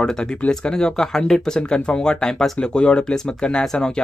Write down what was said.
Order तभी place करना जब आपका 100% कंफर्म होगा। टाइम पास के लिए कोई ऑर्डर प्लेस मत करना, ऐसा ना हो कि।